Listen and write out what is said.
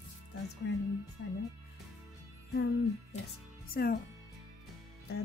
That's random side note. Yes. So that.